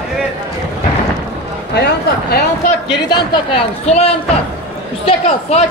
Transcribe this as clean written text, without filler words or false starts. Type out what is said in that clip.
Ayağını tak, ayağını tak, geriden tak ayağını, sol ayağını tak. Üste kal, sağ.